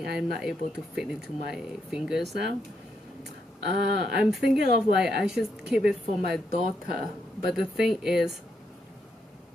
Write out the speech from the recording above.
I'm not able to fit into my fingers now. I'm thinking of like I should keep it for my daughter, but the thing is,